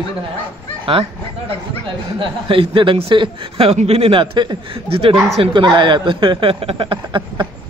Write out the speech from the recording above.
हाँ, इतने ढंग से हम भी नहीं नहाते जितने ढंग से इनको नहलाया जाता है।